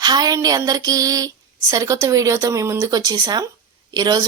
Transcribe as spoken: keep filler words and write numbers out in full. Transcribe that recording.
Hi అండి అందరికీ, సరికొత్త వీడియోతో మీ ముందుకు వచ్చేసాం. ఈరోజు.